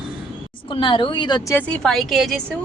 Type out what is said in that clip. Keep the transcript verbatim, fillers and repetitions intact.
తీసుకున్నారు. ఇది వచ్చేసి ఫైవ్ కేజీస్.